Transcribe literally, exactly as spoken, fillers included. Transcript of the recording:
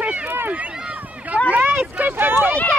Nice, Christian, take it!